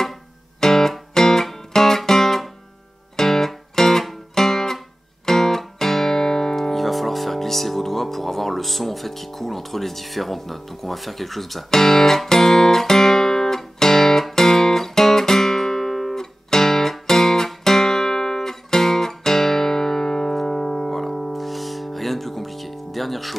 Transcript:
Il va falloir faire glisser vos doigts pour avoir le son en fait qui coule entre les différentes notes. Donc on va faire quelque chose comme ça. Voilà. Rien de plus compliqué. Dernière chose.